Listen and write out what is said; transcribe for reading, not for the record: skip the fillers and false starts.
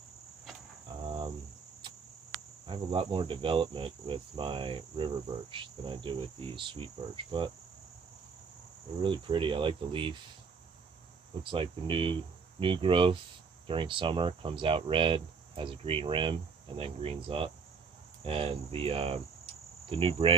I have a lot more development with my Riverbirch than I do with the sweet birch, but they're really pretty. I like the leaf. Looks like the new growth during summer comes out red, has a green rim, and then greens up. And the new branch.